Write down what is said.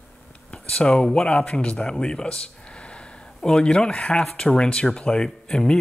So what option does that leave us? Well, you don't have to rinse your plate immediately.